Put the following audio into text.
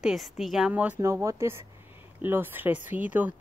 Digamos, no botes los residuos.